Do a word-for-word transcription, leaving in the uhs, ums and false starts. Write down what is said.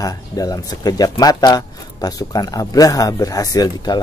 Dalam sekejap mata, pasukan Abraha berhasil dikalahkan.